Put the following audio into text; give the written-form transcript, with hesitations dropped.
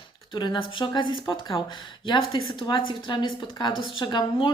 który nas przy okazji spotkał. Ja w tej sytuacji, która mnie spotkała, dostrzegam